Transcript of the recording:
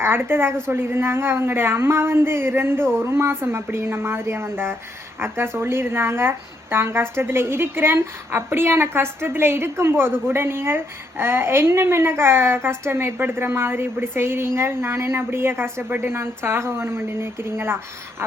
அடுத்ததாக சொல்லியிருந்தாங்க, அவங்களுடைய அம்மா வந்து இறந்து ஒரு மாதம் அப்படின்ன மாதிரியா வந்த அக்கா சொல்லியிருந்தாங்க. தான் கஷ்டத்தில் இருக்கிறேன், அப்படியான கஷ்டத்தில் இருக்கும்போது கூட நீங்கள் என்ன என்ன கஷ்டம் ஏற்படுத்துகிற மாதிரி இப்படி செய்கிறீங்க, நான் என்ன அப்படியே கஷ்டப்பட்டு நான் சாக வேணும்னு நினைக்கிறீங்களா?